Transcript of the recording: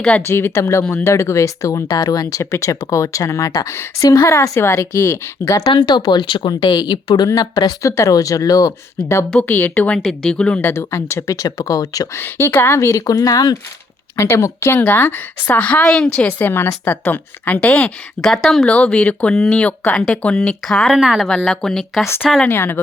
జీవితంలో ముందడుగు వేస్తూ ఉంటారు అని చెప్పి చెప్పుకోవచ్చు అనమాట. సింహరాశి వారికి గతంతో పోల్చుకుంటే ఇప్పుడున్న ప్రస్తుత రోజుల్లో డబ్బుకి ఎటువంటి దిగులుండదు అని చెప్పి చెప్పుకోవచ్చు. ఇక వీరికున్న అంటే ముఖ్యంగా సహాయం చేసే మనస్తత్వం, అంటే గతంలో వీరు కొన్ని కారణాల వల్ల కొన్ని కష్టాలని.